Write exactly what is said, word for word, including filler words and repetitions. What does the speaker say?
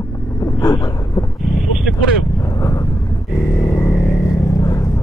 そしてこれよ。